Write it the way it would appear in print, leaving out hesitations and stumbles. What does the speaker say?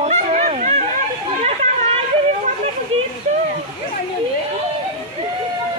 Ya sama aja di foto begitu.